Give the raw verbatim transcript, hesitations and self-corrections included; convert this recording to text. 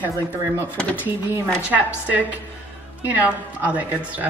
I have like the remote for the T V, my chapstick, you know, all that good stuff.